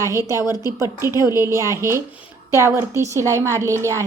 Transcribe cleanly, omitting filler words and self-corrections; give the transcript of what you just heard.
आहे, त्यावरती पट्टी ठेवलेली आहे, त्यावरती शिलाई मारलेली आहे.